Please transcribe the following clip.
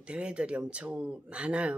대회들이 엄청 많아요.